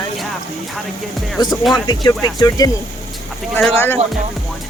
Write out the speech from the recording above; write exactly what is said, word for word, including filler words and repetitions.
Gusto ko nga picture-picture dyan eh. Ano nga lang.